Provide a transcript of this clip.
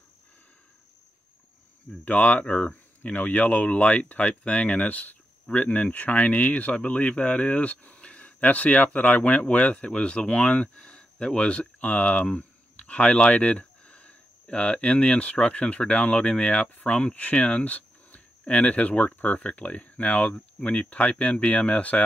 dot or, you know, yellow light type thing, and it's written in Chinese, I believe that is. That's the app that I went with. It was the one that was highlighted in the instructions for downloading the app from Chennes, and it has worked perfectly. Now, when you type in BMS